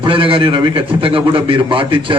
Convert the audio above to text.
ఎప్పుడైనా కానీ రవి ఖచ్చితంగా కూడా మీరు మాట ఇచ్చారు.